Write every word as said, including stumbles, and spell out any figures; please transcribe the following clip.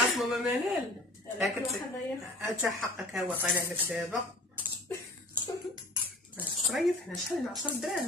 ماما منال. هاك انت حقك، ها هو طالع لك دابا. طريف هنا شحال؟ هنا عشرة دراهم.